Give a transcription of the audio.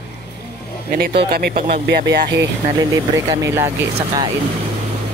Ganito kami pag magbiyabiyahe, nalilibre kami lagi sa kain.